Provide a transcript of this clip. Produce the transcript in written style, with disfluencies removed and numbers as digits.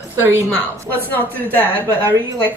30 miles. Let's not do that, but I really like